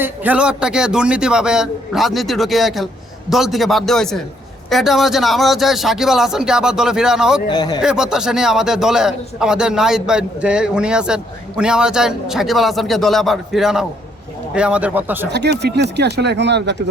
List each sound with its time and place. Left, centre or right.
0.0 s a man's voice: centre
7.5 s speech: centre
7.8 s a man's voice: centre
15.3 s speech: right